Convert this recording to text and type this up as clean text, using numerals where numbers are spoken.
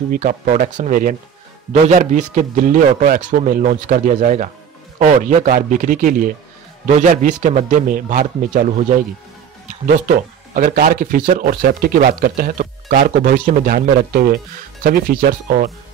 का production variant 2020 के Delhi auto expo में लॉन्च कर दिया जाएगा और यह कार बिक्री के लिए 2020 के मध्य में भारत में चालू हो जाएगी। दोस्तों, अगर कार के फीचर और सेफ्टी की बात करते हैं तो कार को भविष्य में ध्यान में रखते हुए सभी फीचर्स और